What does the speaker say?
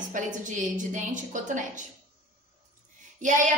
Palito de dente e cotonete. E aí a